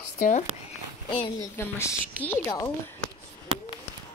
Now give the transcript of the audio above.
Stuff and the mosquito.